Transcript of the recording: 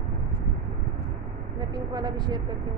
मैं पिंक वाला भी शेयर करती हूँ।